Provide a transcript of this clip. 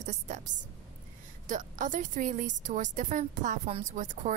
The steps. The other three leads towards different platforms with.